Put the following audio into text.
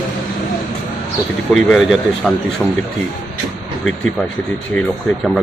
প্রতিটি পরিবারে যাতে শান্তি সমৃদ্ধি বৃদ্ধি পায়, সেই লক্ষ্য রেখে আমরা।